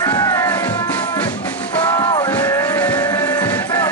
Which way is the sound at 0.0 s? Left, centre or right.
Centre.